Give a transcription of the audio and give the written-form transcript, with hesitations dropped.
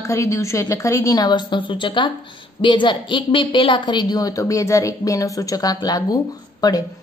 ખરીદ્યું છે એટલે ખરીદીના વર્ષનો સૂચકાંક, 2001-2 પહેલાં ખરીદ્યું હોય તો 2001-2નો સૂચકાંક લાગુ પડે.